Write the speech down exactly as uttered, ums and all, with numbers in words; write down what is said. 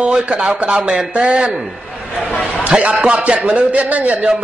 យក្តៅក្តៅមែនតែន ហើយអត់គាប់ចិត្តមនុស្សទៀតណាញាតិញោម។